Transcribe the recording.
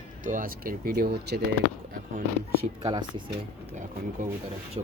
তো আজকের ভিডিও হচ্ছে যে এখন শীতকাল আসতেছে, তো এখন কবুতরের চোখ।